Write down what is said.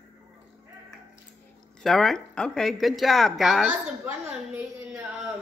It's all right? Okay, good job, guys. I love the bread underneath and the.